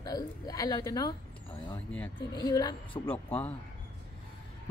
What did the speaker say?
Tử ai lo cho nó. Trời ơi, nghe Suy nghĩ dữ lắm. Xúc động quá.